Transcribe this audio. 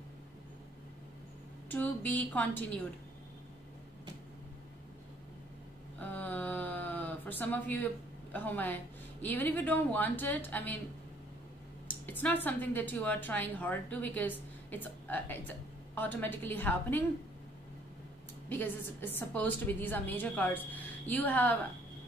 To be continued. For some of you, oh my, even if you don't want it, I mean, it's not something that you are trying hard to, because it's automatically happening, because it's supposed to be. These are major cards. You have